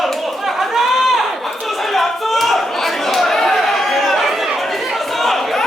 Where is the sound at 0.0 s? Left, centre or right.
Centre.